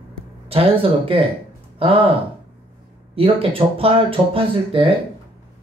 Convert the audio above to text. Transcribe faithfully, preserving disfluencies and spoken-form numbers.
자연스럽게 아, 이렇게 접할 접했을 때.